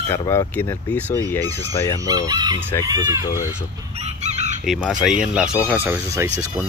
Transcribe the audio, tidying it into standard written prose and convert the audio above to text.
Escarbado aquí en el piso y ahí se está hallando insectos y todo eso. Y más ahí en las hojas, a veces ahí se esconden.